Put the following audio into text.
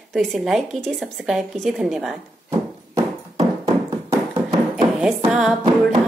तो इसे लाइक कीजिए, सब्सक्राइब कीजिए। धन्यवाद। ऐसा बूढ़ा।